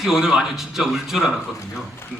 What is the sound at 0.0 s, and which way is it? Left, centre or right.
A man's voice, centre.